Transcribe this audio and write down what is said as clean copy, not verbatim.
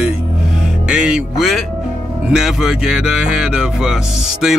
Ain't with, never get ahead of us. Stay.